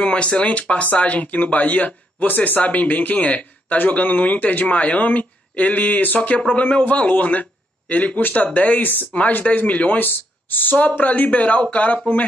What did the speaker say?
Uma excelente passagem aqui no Bahia, vocês sabem bem quem é. Tá jogando no Inter de Miami, só que o problema é o valor, né? Ele custa mais de 10 milhões só para liberar o cara para o mercado.